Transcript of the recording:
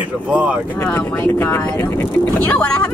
The vlog. Oh my god. You know what? I haven't